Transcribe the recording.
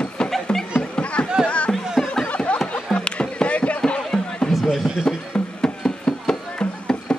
It's fine.